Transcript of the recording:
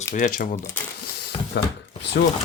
Стояча вода. Так, все.